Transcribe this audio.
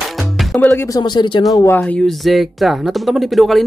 Kembali lagi bersama saya di channel Wahyu Zekta. Nah teman-teman, di video kali ini